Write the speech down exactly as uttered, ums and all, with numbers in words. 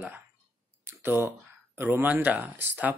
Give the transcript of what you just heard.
তো রোমানরা স্থাপত্য।